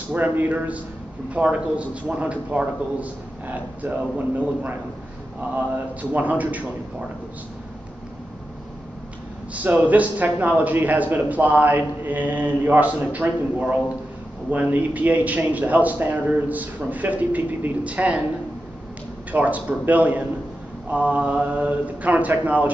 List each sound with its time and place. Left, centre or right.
0.1 s a man's voice: right
6.1 s a man's voice: centre
9.5 s a man's voice: right
19.3 s a man's voice: centre